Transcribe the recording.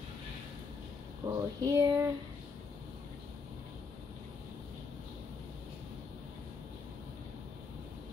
Go here.